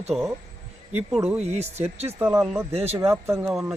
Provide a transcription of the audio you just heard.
ఇప్పుడు ఈ చర్చి స్థలాల్లో దేశవ్యాప్తంగా ఉన్న